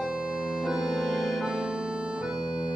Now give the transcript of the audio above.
(no speech)